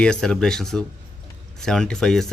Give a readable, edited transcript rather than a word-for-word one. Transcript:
Years celebrations, 75 years.